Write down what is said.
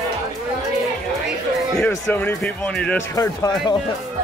You have so many people in your discard pile.